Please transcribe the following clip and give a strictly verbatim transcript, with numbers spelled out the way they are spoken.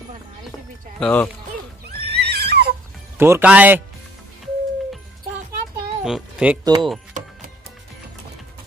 हाँ। तोर का है? फेंक तो।